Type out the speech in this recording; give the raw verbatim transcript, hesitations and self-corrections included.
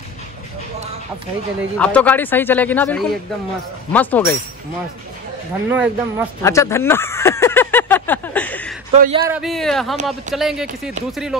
अब सही चलेगी। अब तो गाड़ी सही चलेगी ना? बिल्कुल एकदम मस्त मस्त हो गई, मस्त धन्नो एकदम मस्त। अच्छा धन्नो। तो यार अभी हम अब चलेंगे किसी दूसरी।